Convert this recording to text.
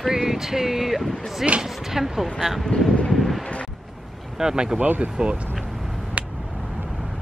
Through to Zeus's temple now. That would make a well good fort.